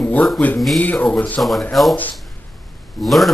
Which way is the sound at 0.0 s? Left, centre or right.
Left.